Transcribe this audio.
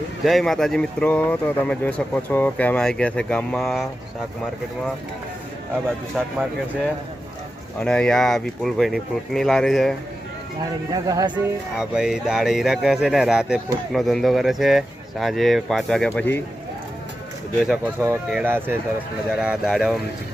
જય માતાજી મિત્રો, તો તમે જોઈ શકો છો કે અમે આવી ગયા છે ગામમાં શાક માર્કેટમાં. આ બાજુ શાક માર્કેટ છે અને અહીંયા વિપુલભાઈની ફ્રૂટની લારી છે. આ ભાઈ દાડે હીરા કરે છે ને રાતે ફ્રૂટનો ધંધો કરે છે સાંજે 5 વાગ્યા પછી. તો જોઈ શકો છો, કેળા છે સરસ મજાના, દાડમ.